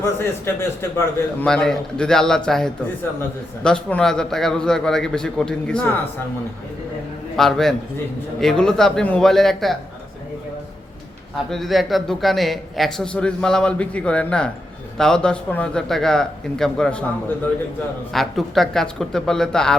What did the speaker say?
Step step বাড়বে। মানে যদি আল্লাহ চাহে তো। জি স্যার, আল্লাহ জি স্যার। 10-15 হাজার টাকা রোজগার করা কি বেশি কঠিন কিছু? না স্যার, মনে হয়। পারবেন? জি, ইনশাআল্লাহ। এগুলো তো আপনি মোবাইলের একটা, আপনি যদি একটা দোকানে অ্যাক্সেসরিজ মালামাল বিক্রি করেন না, তাও 10-15 হাজার টাকা ইনকাম করা সম্ভব। আলহামদুলিল্লাহ, ওইটা তো আর টুকটাক কাজ করতে পারলে তো।